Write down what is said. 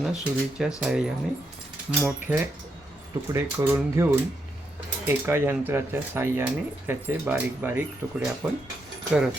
सुरीच्या साहाय्याने मोठे तुकडे करून घेऊन एका यंत्राच्या साहाय्याने त्याचे बारीक बारीक तुकडे आपण करत.